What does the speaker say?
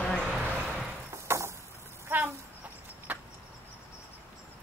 Come.